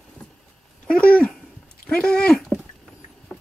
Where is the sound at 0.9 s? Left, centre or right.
Left.